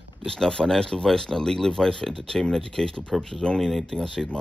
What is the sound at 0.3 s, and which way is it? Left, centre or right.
Speech, centre.